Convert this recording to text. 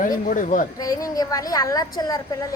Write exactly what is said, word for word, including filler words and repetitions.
Training కూడా ఇవ్వాలి. Training ఇవ్వాలి. అల్లరి చిల్లర పిల్లలు.